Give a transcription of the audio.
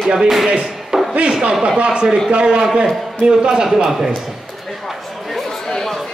Ja viides 5/2, eli ollaanko minun tasatilanteessa?